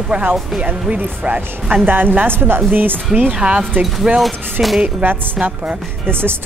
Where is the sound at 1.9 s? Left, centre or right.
Right.